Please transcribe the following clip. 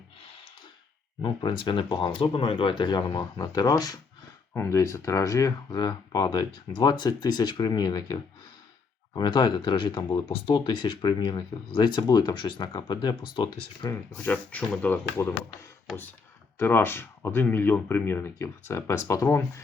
Ну, в принципі, непогано зроблено. І давайте глянемо на тираж. Вон, дивіться, тиражі вже падають. 20 тисяч примірників. Пам'ятаєте, тиражі там були по 100 тисяч примірників. Здається, були там щось на КПД по 100 тисяч примірників. Хоча, що ми далеко будемо? Ось тираж 1 мільйон примірників. Це Пес Патрон.